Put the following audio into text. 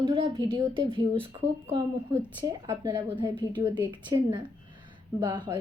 বন্ধুরা, ভিডিওতে ভিউজ খুব কম হচ্ছে, আপনারা বোধহয় ভিডিও দেখছেন না বা।